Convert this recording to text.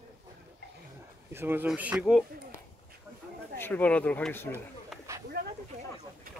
이서방 좀 쉬고 출발하도록 하겠습니다.